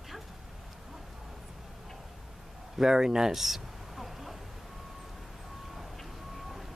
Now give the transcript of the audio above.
Very nice.